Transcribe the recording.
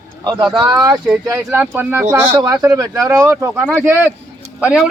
अहो दादा, 46ला आणि 50ला असं वासर भेटल्यावर हो ठोका ना शेत पण एवढं.